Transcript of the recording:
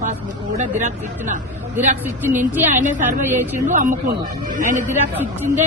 Passbook కూడా xerox ఇచ్చి నుంచి ఆయనే సర్వే చేసిండు, అమ్ముకుండు. ఆయన జిరాక్స్ ఇచ్చిందే.